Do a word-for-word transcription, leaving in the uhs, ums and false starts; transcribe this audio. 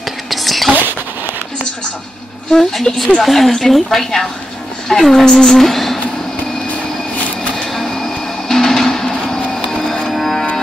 Go to sleep. This is Crystal. I need you Why is it so to drop bad? Like, everything right now. I have a crisis.